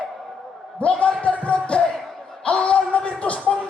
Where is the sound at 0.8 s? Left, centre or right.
Left.